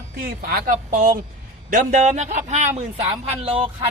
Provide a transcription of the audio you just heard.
ที่ฝากระโปรงเดิมๆนะครับ 53,000 โลคัน